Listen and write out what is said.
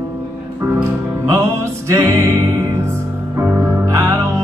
Most days I don't.